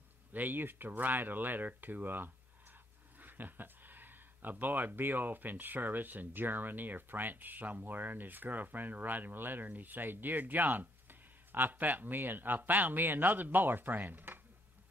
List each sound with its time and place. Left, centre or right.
0.3 s speech: right